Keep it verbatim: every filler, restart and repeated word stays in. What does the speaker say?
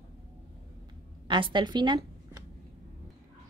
Hasta el final.